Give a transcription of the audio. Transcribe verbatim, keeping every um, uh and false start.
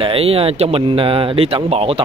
Để cho mình đi tản bộ tập.